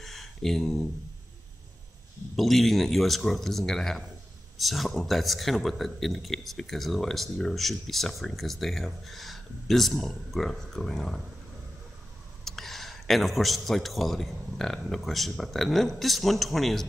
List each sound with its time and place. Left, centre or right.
0.0 s a sound: centre
2.3 s speech: centre
12.4 s speech: centre